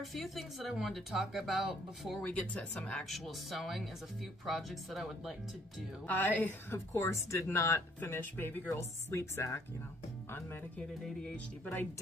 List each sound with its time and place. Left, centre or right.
0.0 s speech: centre
2.2 s speech: centre
3.1 s speech: centre
6.0 s speech: left
6.9 s speech: left
8.2 s speech: left
8.6 s a woman's voice: left